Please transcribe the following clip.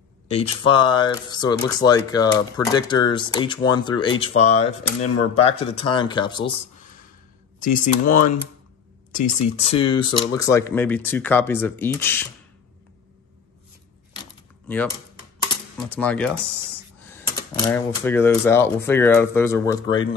H5, so it looks like predictors H1 through H5, and then we're back to the time capsules. TC1, TC2, so it looks like maybe two copies of each. Yep, that's my guess. All right, we'll figure those out. We'll figure out if those are worth grading.